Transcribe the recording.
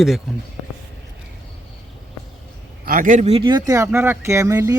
দেখুন, আগের ভিডিওতে আপনারা ক্যামেলিয়া।